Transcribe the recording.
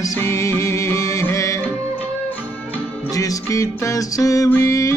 सी है जिसकी तस्वीर।